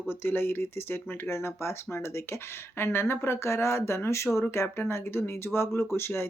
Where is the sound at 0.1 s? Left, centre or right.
Left.